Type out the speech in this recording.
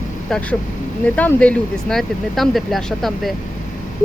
Так, щоб не там, де люди, знаєте, не там, де пляж, а там, де.